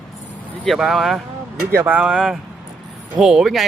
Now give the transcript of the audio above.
ยี่เกียร์บามายี่เกียร์บามา โหเป็นไง